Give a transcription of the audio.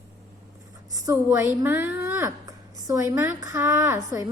สวยมาก สวยมากค่ะ สวย